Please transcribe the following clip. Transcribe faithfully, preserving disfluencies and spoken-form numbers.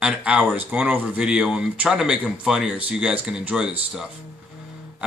and hours going over video and trying to make them funnier so you guys can enjoy this stuff.